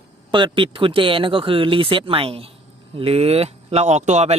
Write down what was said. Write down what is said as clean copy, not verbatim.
เปิดปิดกุญแจนั่นก็คือรีเซ็ตใหม่ หรือเราออกตัวไป